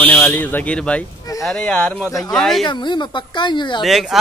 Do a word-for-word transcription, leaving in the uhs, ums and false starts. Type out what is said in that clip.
होने वाली जकीर भाई। अरे यार मोतैया ये पक्का ही है यार। देख।